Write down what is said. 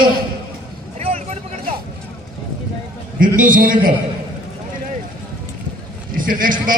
बिंदु सोनीपत। इससे नेक्स्ट।